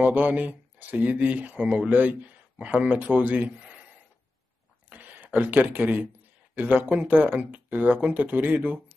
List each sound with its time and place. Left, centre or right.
0.0 s speech: right
4.8 s a sound: right
6.5 s speech: right